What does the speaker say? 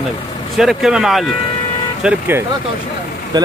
النبي. شارب كام يا معلم؟ شارب كام؟ 23.